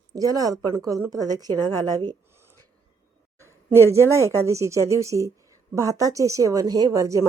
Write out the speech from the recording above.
जल अर्पण करून प्रदक्षिणा घालावी. निर्जला एकादशीच्या दिवशी भाताचे सेवन हे वर्ज्य.